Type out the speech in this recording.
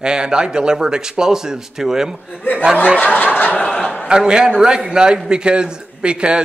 And I delivered explosives to him. And we hadn't recognized because